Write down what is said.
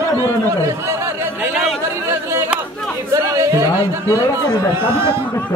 अधूरा न करे। फिलहाल केरला का रेडर काफी कश्मकश।